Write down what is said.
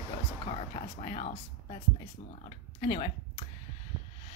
Goes a car past my house. That's nice and loud. Anyway.